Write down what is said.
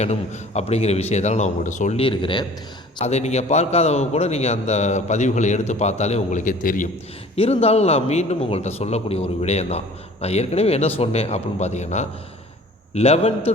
அப்படிங்கிற விஷயத்தால் நான் உங்கள்கிட்ட சொல்லியிருக்கிறேன். அதை நீங்கள் பார்க்காதவங்க கூட நீங்கள் அந்த பதிவுகளை எடுத்து பார்த்தாலே உங்களுக்கே தெரியும். இருந்தாலும் நான் மீண்டும் உங்கள்கிட்ட சொல்லக்கூடிய ஒரு விடயம்தான். நான் ஏற்கனவே என்ன சொன்னேன் அப்படின்னு பார்த்தீங்கன்னா, 11th.